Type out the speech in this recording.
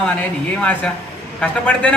అనేది ఏం ఆశ? కష్టపడితేనే.